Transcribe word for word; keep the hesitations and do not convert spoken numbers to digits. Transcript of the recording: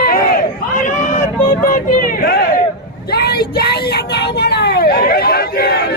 Bharat Mata key Jai Jai Annamalai.